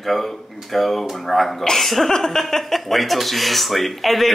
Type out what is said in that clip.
Go when Rylan goes to sleep. Wait till she's asleep. And then